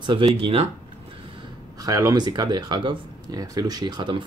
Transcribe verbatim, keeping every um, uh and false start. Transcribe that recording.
צבי גינה, חיה לא מזיקה דרך אגב, אפילו שהיא אחת המפ...